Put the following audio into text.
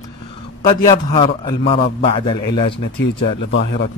قد يظهر المرض بعد العلاج نتيجة لظاهرة.